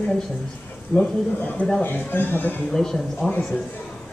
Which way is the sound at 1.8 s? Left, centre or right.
Left.